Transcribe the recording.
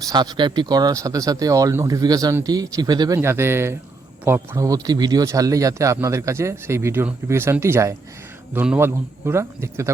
সাবস্ক্রাইবটি করার সাথে সাথে অল নোটিফিকেশানটি চিপে দেবেন, যাতে পরবর্তী ভিডিও ছাড়লেই যাতে আপনাদের কাছে সেই ভিডিও নোটিফিকেশানটি যায়। ধন্যবাদ বন্ধুরা, দেখতে থাকুন।